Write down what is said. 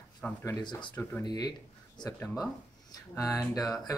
from 26 to 28 September. And